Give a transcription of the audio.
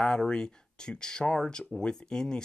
Battery to charge within the